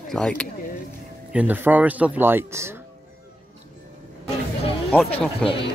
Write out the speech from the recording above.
It's like you're in the forest of lights. Hot chocolate.